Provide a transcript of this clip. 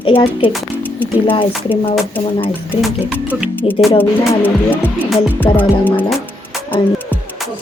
या केक तिला आईस्क्रीम आवडतं म्हणून ice cream cake. इथे रवीना आलेली आहे हेल्प करायला मला आणि.